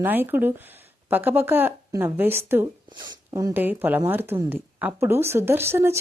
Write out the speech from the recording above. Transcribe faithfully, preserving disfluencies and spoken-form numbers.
వినాయకుడు పకపక నవ్వేస్తూ ఉంటే పొలమారుతుంది. అప్పుడు సుదర్శన.